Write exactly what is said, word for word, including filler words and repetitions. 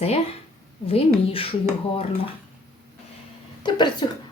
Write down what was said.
Це вимішую гарно. Тепер цю